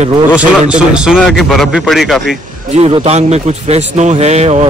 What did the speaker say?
Road सुना कि बर्फ भी पड़ी काफी। जी, रोहतांग में कुछ फ्रेश स्नो है और।